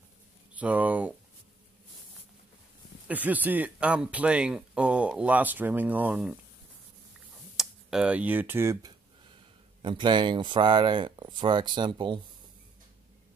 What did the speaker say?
So if you see I'm playing or live streaming on YouTube and playing Friday, for example.